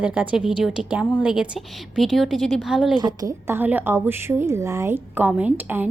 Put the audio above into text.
কাছে ভিডিওটি কেমন লেগেছে। ভিডিওটি যদি ভালো লেগে থাকে তাহলে অবশ্যই like, comment and